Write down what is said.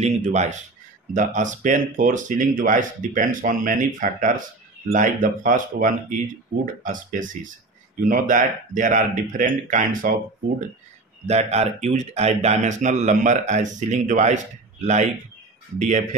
Joist. The span for ceiling joist depends on many factors, like the first one is wood species. You know that there are different kinds of wood that are used as dimensional lumber as ceiling joist, like DFA.